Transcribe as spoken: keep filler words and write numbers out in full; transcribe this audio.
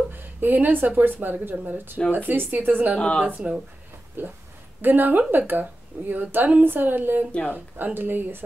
ይሄንን support ማድረግ ጀመረች። Okay. At least የተዝናኑበት ነው ብላ። ግን አሁን በቃ የወጣንም እንሰራለን ያው አንድ ላይ።